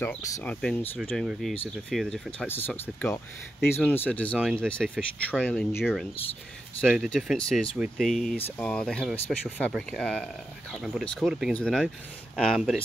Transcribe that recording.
Socks. I've been sort of doing reviews of a few of the different types of socks they've got. These ones are designed, they say, for trail endurance. So the differences with these are they have a special fabric, I can't remember what it's called, it begins with an O, but it's